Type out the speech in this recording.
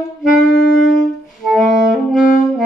(no speech)